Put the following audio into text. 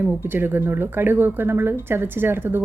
മൂപ്പിച്ചെടുക്കുന്നുള്ളൂ. കടുകൊക്കെ നമ്മൾ ചതച്ച് ചേർത്തത്.